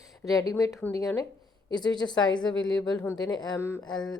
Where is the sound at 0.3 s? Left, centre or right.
Centre.